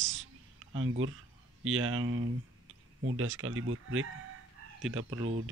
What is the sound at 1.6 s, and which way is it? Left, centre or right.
Speech, right.